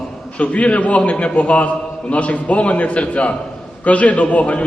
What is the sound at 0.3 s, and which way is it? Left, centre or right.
A man's voice, left.